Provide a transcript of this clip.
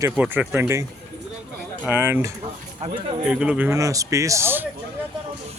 Portrait painting and এগুলো বিভিন্ন space.